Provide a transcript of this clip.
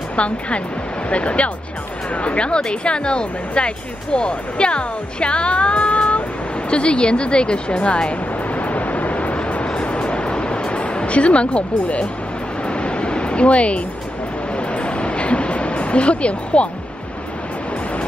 方看那个吊桥。然后等一下呢，我们再去过吊桥，就是沿着这个悬崖，其实蛮恐怖的，因为有点晃。